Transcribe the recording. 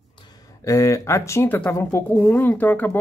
A tinta estava um pouco ruim, então acabou